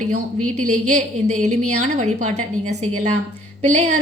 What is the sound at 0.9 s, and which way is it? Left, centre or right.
A woman's voice, right.